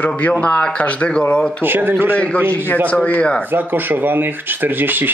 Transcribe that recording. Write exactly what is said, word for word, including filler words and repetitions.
Robiona każdego lotu, o której godzinie, co i jak. Zakoszowanych, czterdzieści.